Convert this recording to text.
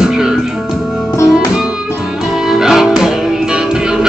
Church. Out on the